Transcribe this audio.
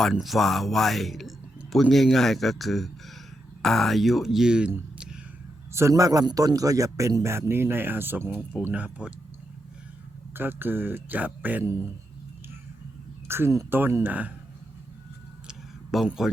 อนฝ่าวัยพูดง่ายๆก็คือ อายุยืน ส่วนมากลำต้นก็จะเป็นแบบนี้ในอาสมของปู่นาพจน์ ก็คือจะเป็น ขึ้นต้นนะ บางคน